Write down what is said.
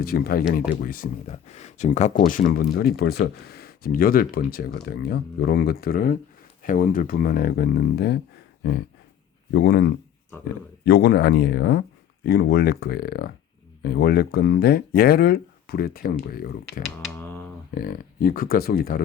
지금 발견이 되고 있습니다. 지금 갖고 오시는 분들이 벌써 지금 8번째거든요. 이런 것들을 회원들 뿐만 아니고 했는데, 예, 요거는 아니에요. 이거는 원래 거예요. 예, 원래 건데 얘를 불에 태운 거예요. 이렇게. 예, 이 극과 속이 다르.